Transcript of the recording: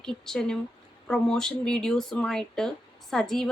കിച്ചനും promotion വീഡിയോസുമായിട്ട് സജീവ.